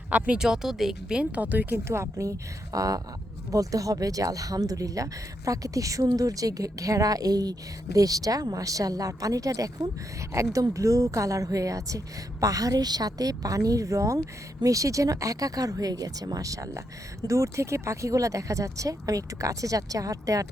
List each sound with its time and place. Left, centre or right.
0.1 s speech: right
0.3 s speech: centre
1.4 s speech: right
1.9 s speech: right
2.7 s a woman's voice: right